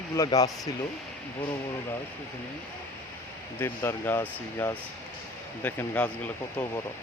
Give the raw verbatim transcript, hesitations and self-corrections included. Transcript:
এগুলা গাছ ছিল, বড় বড় গাছ এখানে, দেবদার গাছ, ই গাছ। দেখেন গাছগুলো কত বড়।